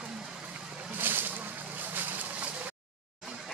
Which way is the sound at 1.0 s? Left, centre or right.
Right.